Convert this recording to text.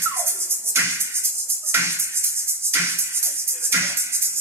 (no speech)